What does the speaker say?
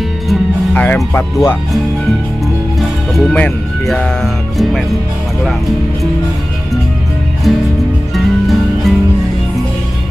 AM42 Kebumen via Kebumen Magelang.